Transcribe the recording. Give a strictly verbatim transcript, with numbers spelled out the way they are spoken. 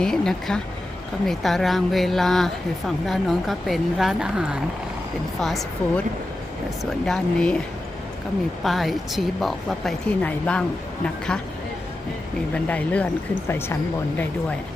นี้นะคะก็มีตารางเวลาอยู่ฝั่งด้านโน้นก็เป็นร้านอาหารเป็นฟาสต์ฟู้ดแต่ส่วนด้านนี้ ก็มีป้ายชี้บอกว่าไปที่ไหนบ้างนะคะ มีบันไดเลื่อนขึ้นไปชั้นบนได้ด้วย